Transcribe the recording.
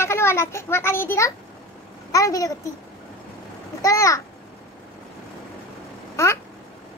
এখনো বানাচ্ছে, মাথা নিয়ে দিলাম, কারণ ভিডিও করছি, বুঝতে পারলা? হ্যাঁ।